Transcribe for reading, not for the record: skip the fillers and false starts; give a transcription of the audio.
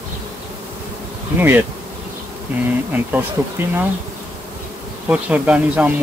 Nu e într-o stupină, poți organiza.